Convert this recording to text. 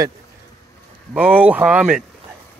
Mohammed.